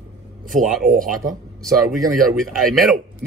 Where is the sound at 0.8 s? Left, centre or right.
Right.